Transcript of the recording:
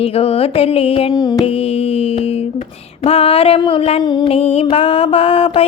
ఇగో తెలియండి. భారములన్నీ బాబాపై.